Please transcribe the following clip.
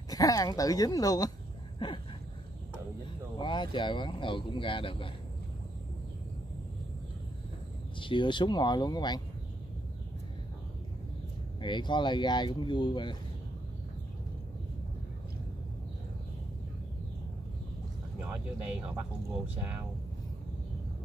Cá ăn tự dính luôn á. Tự dính luôn. Quá trời quá, rồi cũng ra được rồi. Vừa xuống mồi luôn các bạn. Vậy có lai gai cũng vui mà. Bắt nhỏ trước đây họ bắt Hugo sao?